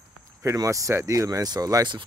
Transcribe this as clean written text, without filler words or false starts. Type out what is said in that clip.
Pretty much that deal, man. So like, subscribe.